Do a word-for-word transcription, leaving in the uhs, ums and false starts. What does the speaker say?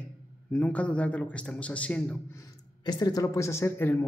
Nunca dudar de lo que estamos haciendo. Este ritual lo puedes hacer en el momento.